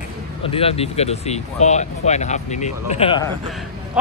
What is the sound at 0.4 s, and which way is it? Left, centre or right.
Speech, centre.